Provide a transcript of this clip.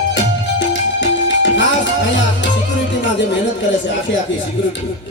ખાસ અહીંયા સિક્યુરિટીમાં જે મહેનત કરે છે, આખી આખી સિક્યુરિટી.